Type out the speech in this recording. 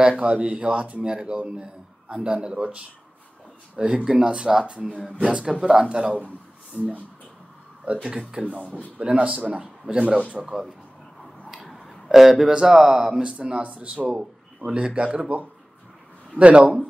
አካባቢ ህወሓት የሚያደርገውን አንዳንድ ነገሮች ህግና ስርዓትን ቢያስከብር አንጠላውም፣ እኛም ትክክል ነው ብለን አስበናል። መጀመሪያዎቹ አካባቢ ቢበዛ 5ና 10 ሰው ለህግ አቅርበው ሌላውን።